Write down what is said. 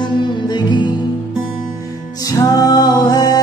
जिंदगी छाँव है।